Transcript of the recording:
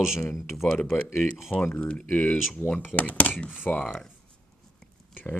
Divided by 800 is 1.25. Okay.